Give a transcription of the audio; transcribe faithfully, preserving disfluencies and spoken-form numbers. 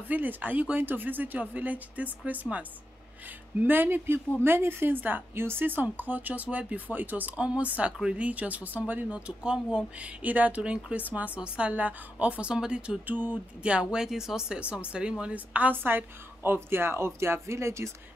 Village? Are you going to visit your village this Christmas? Many people, many things that you see, some cultures where before it was almost sacrilegious for somebody not to come home either during Christmas or Salah, or for somebody to do their weddings or some ceremonies outside of their of their villages.